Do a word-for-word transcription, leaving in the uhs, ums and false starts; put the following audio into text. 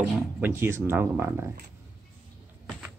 បញ្ជាសំណង់ក៏បានដែរ។